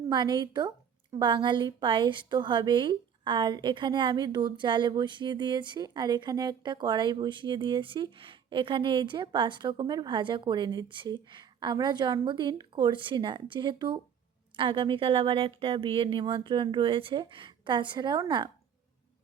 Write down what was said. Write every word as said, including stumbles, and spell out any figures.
মানেই তো বাঙালি, পায়েস তো হবেই। আর এখানে আমি দুধ জালে বসিয়ে দিয়েছি, আর এখানে একটা কড়াই বসিয়ে দিয়েছি। এখানে এই যে পাঁচ রকমের ভাজা করে নিচ্ছি। আমরা জন্মদিন করছি না, যেহেতু আগামীকাল আবার একটা বিয়ের নিমন্ত্রণ রয়েছে। তাছাড়াও না।